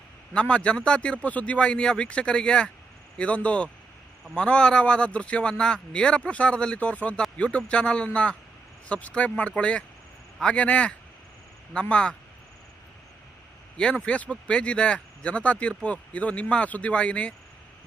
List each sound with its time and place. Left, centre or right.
0.3 s speech: centre
13.7 s speech: centre